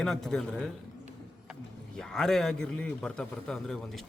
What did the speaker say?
ಏನಾಗ್ತಿದೆ ಅಂದರೆ, ಯಾರೇ ಆಗಿರಲಿ ಬರ್ತಾ ಬರ್ತಾ ಅಂದರೆ ಒಂದಿಷ್ಟು.